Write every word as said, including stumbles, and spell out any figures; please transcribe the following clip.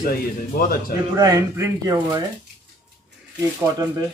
सही है, सही, बहुत अच्छा। ये पूरा हैंड प्रिंट किया हुआ है ये कॉटन पे।